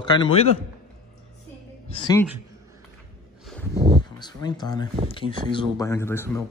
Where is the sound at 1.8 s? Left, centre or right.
Centre.